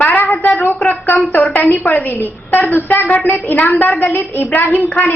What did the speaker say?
12,000 रोख रक्कम चोरट्यांनी पळविली. तर दुसऱ्या घटनेत इनामदार गल्लीत इब्राहिम खान.